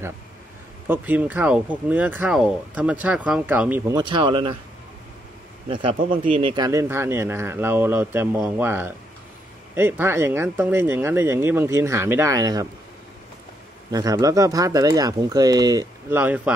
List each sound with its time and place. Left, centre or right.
0.8 s speech: centre
3.9 s speech: centre
5.7 s speech: right
13.9 s speech: centre